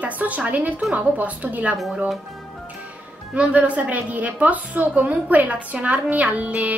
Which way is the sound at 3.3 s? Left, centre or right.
Right.